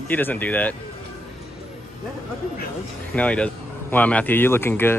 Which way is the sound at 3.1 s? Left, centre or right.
Centre.